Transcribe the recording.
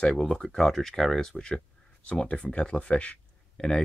Say we'll look at cartridge carriers, which are somewhat different kettle of fish, in a